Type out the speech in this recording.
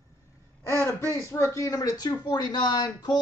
And a base rookie, number to 249, Cole.